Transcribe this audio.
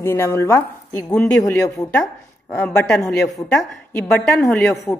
ದಿನವಲ್ವಾ ಈ ಗುಂಡಿ ಹೊಲಿಯೋ ಫೂಟ, ಬಟನ್ ಹೊಲಿಯೋ ಫೂಟ. ಈ ಬಟನ್ ಹೊಲಿಯೋ ಫೂಟ.